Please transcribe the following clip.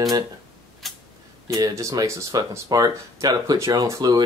In it. Yeah, it just makes this fucking spark. Got to put your own fluid.